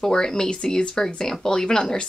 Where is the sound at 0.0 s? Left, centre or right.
Centre.